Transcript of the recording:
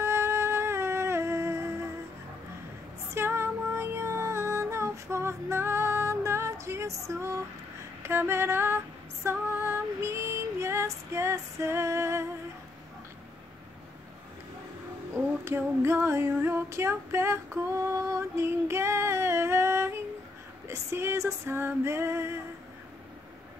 Se amanhã não for nada disso, caberá só a mim esquecer. O que eu ganho e o que eu perco, ninguém precisa saber.